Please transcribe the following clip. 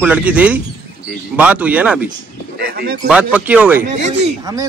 लड़की दे दी? जी। बात हुई है ना अभी, बात पक्की हो गई। हमें।